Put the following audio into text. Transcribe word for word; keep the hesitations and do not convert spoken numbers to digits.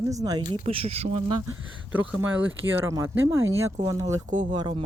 Не знаю, їй пишуть, що вона трохи має легкий аромат. Немає ніякого вона легкого аромату.